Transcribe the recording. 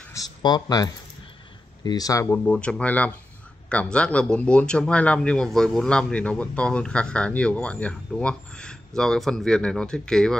Sport này thì size 44.25. Cảm giác là 44.25 nhưng mà với 45 thì nó vẫn to hơn khá khá nhiều các bạn nhỉ, đúng không? Do cái phần viền này nó thiết kế và.